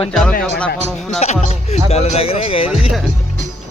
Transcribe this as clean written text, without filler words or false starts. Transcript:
ચાલો, કેવું નાખવાનું, હું નાખવાનું? ચાલો, ગઈ.